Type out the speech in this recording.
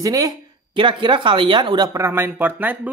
Di sini kira-kira kalian udah pernah main Fortnite belum?